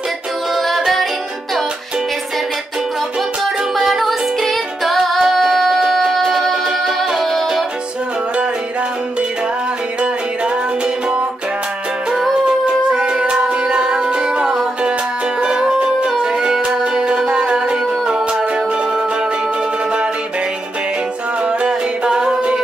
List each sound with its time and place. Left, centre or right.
0.6 s music: centre
3.7 s music: centre
12.4 s music: centre
21.5 s music: centre